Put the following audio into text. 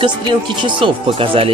Стрелки часов показали.